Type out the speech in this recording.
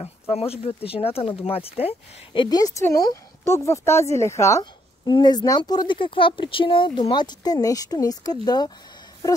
Това може би от тежината на доматите. Единствено, тук в тази леха, не знам поради каква причина, доматите нещо не искат да